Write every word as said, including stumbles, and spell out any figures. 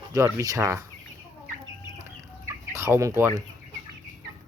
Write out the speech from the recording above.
ยอดวิชา เทามังกร